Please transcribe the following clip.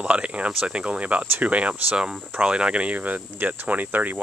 A lot of amps, I think only about 2 amps, so I'm probably not going to even get 20, 30